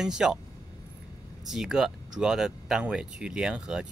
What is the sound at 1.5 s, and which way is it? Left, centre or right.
Speech, centre.